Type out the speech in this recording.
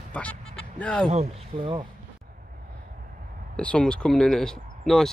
Bastard. No! Oh, flew off. This one was coming in at a nice